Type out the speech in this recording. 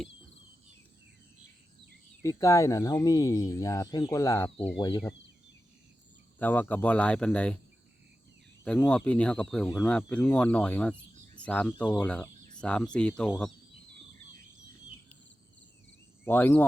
ปีกายนั่นเฮามีหญ้าเพงโกลาปลูกไว้อยู่ครับ แต่ว่าก็บ่หลายปานใด แต่งัวปีนี้เฮาก็เพิ่มขึ้นมาเป็นงัวน้อยมาสามโตแล้ว สามสี่โตครับ ปล่อยงัว